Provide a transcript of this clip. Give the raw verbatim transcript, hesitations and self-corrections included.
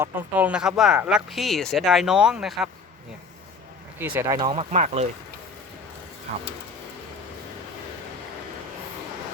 ตรงๆนะครับว่ารักพี่เสียดายน้องนะครับเนี่ย รักพี่เสียดายน้องมาก ๆเลย ครับ